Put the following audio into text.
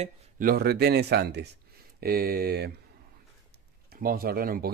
Los retenes antes. Vamos a ordenar un poquito.